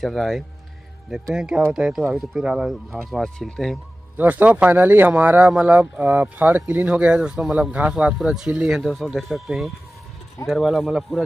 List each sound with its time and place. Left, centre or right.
0.0 s speech: centre
1.3 s speech: centre
4.2 s speech: right; by 11.2 s centre